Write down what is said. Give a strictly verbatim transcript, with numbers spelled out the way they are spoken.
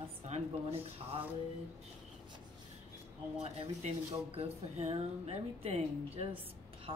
My son going to college. I want everything to go good for him. Everything just